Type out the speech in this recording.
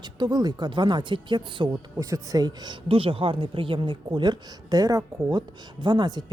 Начебто велика, 12 500. Ось оцей дуже гарний, приємний колір. Теракот, 12.